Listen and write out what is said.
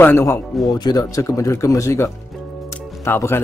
不然的话，我觉得这根本是一个打不开的。